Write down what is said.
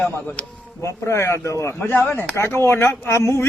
માંગો છો? વપરાય આ દવા. મજા આવે ને? કાકા, આ હું.